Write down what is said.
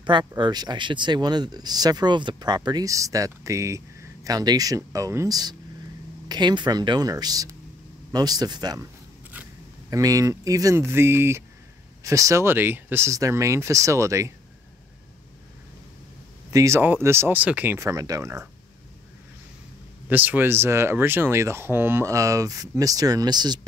Or I should say, several of the properties that the foundation owns came from donors. Most of them. I mean, even the facility, this is their main facility. This also came from a donor. This was originally the home of Mr. and Mrs.